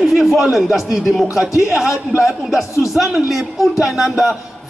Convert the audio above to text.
Wir wollen, dass die Demokratie erhalten bleibt und das Zusammenleben untereinander.